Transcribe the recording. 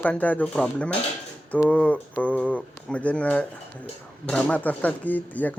लोकांचा जो प्रॉब्लेम आहे तो म्हणजे भ्रमात असतात की एक.